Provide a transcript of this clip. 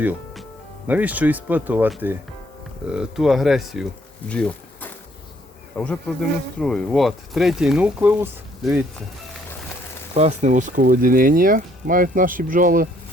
Бджіл. Навіщо іспитувати ту агресію бджіл? А вже продемонструю. От, третій нуклеус, дивіться. Класне восковиділення мають наші бджоли.